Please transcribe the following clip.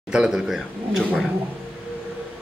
달라들 거야. 저거 봐라.